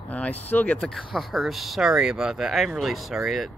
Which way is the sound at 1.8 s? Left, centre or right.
Centre.